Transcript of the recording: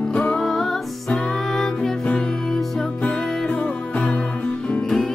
Oh, sacrificio quiero dar.